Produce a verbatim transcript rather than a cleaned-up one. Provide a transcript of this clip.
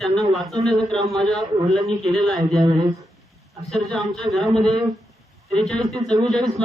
त्यांना वाचवण्याचं काम माझ्या वडिलांनी केलेलं आहे. त्यावेळेस अक्षरशः आमच्या घरामध्ये त्रेचाळीस ते चव्वेचाळीस.